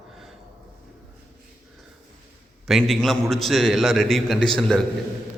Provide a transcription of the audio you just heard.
பெயிண்டிங்லாம் முடித்து எல்லாம் ரெடி கண்டிஷனில் இருக்குது.